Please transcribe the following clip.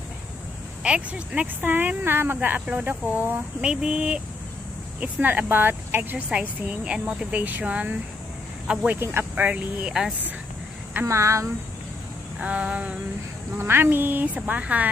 Next time na mag-upload ako, maybe it's not about exercising and motivation of waking up early as a mom, mga mami sa bahay.